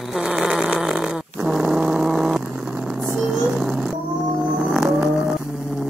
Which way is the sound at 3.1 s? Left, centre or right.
Centre.